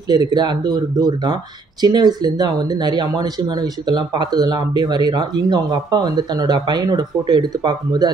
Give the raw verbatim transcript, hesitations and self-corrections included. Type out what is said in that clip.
இருக்கிற அந்த ஒரு டோர் தான். சின்ன வயசுலேருந்து அவன் வந்து நிறைய அமானுஷ்யமான விஷயத்தெல்லாம் பார்த்ததெல்லாம் அப்படியே வரைகிறான். இங்கே அவங்க அப்பா வந்து தன்னோட பையனோட ஃபோட்டோ எடுத்து பார்க்கும்போது.